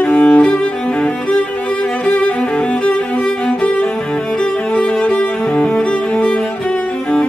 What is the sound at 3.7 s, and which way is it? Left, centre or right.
Music, left.